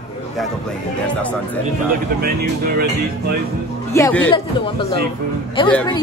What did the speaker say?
Can't complain. There's our sunset. Did you look at the menus over at these places? Yeah, we looked at the one below. Seafood. It was pretty.